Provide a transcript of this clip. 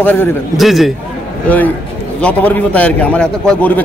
জি জি। ওই যতবার বিপদ আর কি আমার এত কয় গরিবের।